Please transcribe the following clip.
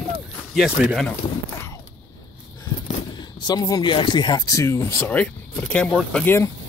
Yes, baby, I know. Some of them you actually have to, sorry for the cam work again.